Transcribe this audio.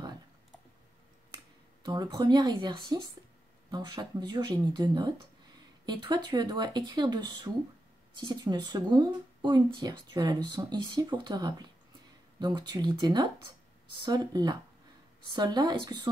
Dans le premier exercice, dans chaque mesure, j'ai mis deux notes. Et toi, tu dois écrire dessous si c'est une seconde ou une tierce. Tu as la leçon ici pour te rappeler. Donc, tu lis tes notes, sol, la. Sol, la, est-ce que ce sont